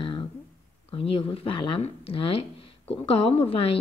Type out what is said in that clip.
Có nhiều vất vả lắm. Đấy, cũng có một vài.